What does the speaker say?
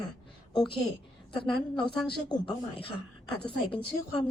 โอเค จากนั้นเราสร้างชื่อกลุ่มเป้าหมายค่ะ อาจจะใส่เป็นชื่อความ